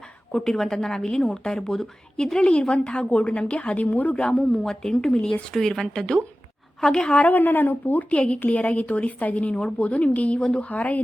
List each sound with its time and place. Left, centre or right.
0.3 s a woman's voice: centre
7.3 s speech: left
8.1 s a woman's voice: left
8.4 s a woman's voice: left
9.6 s a woman's voice: centre
9.8 s a woman's voice: left